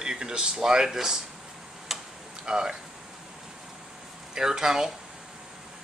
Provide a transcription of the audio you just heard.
You can just slide this air tunnel.